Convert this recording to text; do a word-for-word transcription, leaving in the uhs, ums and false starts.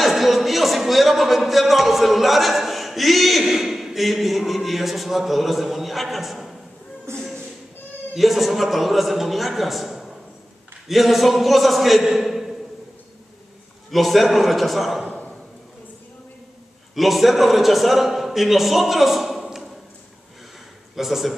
Dios mío, si pudiéramos meternos a los celulares y, y, y, y, y esas son ataduras demoníacas. Y esas son ataduras demoníacas. Y esas son cosas que los cerdos rechazaron. Los cerdos rechazaron y nosotros las aceptamos.